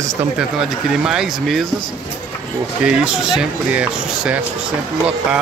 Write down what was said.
Estamos tentando adquirir mais mesas, porque isso sempre é sucesso, sempre lotado.